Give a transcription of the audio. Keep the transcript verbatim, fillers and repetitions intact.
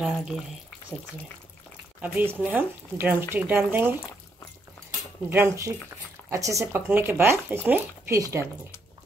आ गया है सब्जी में। अभी इसमें हम ड्रम स्टिक डाल देंगे। ड्रम स्टिक अच्छे से पकने के बाद इसमें फिश डालेंगे।